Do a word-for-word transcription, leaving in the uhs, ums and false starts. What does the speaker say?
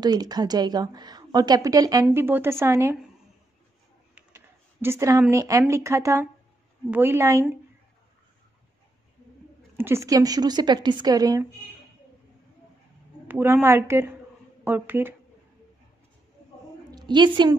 तो ये लिखा जाएगा। और कैपिटल एन भी बहुत आसान है, जिस तरह हमने एम लिखा था वही लाइन जिसकी हम शुरू से प्रैक्टिस कर रहे हैं, पूरा मार्कर और फिर ये सिंपल।